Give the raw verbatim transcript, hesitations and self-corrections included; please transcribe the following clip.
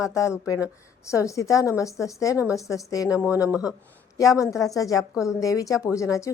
माता रूपेण संस्थिता नमस्तस्ते नमस्तस्ते नमो नमः. या मंत्राचा जाप करून देवीच्या पूजनाची.